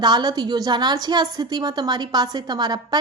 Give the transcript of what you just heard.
અદાલત યોજાનાર છે. આ સ્થિતિમાં તમારી પાસે તમારા પેટ.